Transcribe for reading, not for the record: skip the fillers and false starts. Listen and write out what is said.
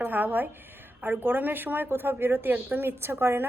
ভাব হয়। আর গরমের সময় কোথাও বেরোতে একদমই ইচ্ছা করে না।